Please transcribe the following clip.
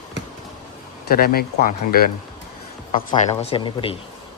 จะได้ไม่ขวางทางเดิน ปลั๊กไฟแล้วก็เสียบนี่พอดี